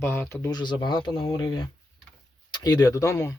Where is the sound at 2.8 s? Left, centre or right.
Left.